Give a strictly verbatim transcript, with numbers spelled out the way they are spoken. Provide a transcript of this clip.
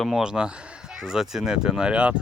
Можна зацінити наряд.